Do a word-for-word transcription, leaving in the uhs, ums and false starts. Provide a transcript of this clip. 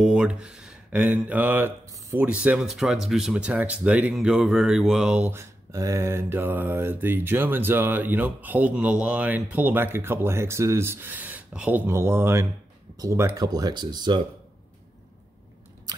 Board. And uh, forty-seventh tried to do some attacks. They didn't go very well. And uh, the Germans are, you know, holding the line, pulling back a couple of hexes, holding the line, pulling back a couple of hexes. So